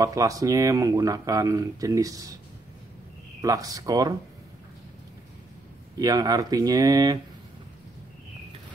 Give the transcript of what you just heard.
Lasnya menggunakan jenis flux core, yang artinya